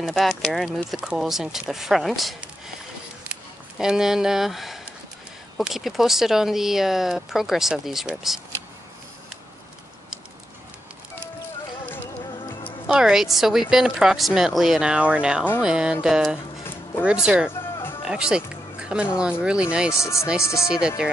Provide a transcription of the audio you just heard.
In the back there and move the coals into the front. And then we'll keep you posted on the progress of these ribs. Alright, so we've been approximately an hour now, and the ribs are actually coming along really nice. It's nice to see that they're